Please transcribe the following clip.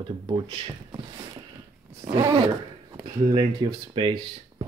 To Butch sticker, plenty of space.